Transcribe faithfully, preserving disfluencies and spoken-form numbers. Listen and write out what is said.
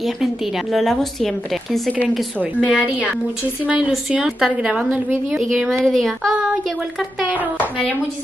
Y es mentira, lo lavo siempre. ¿Quién se creen que soy? Me haría muchísima ilusión estar grabando el vídeo y que mi madre diga: oh, llegó el cartero. Me haría muchísima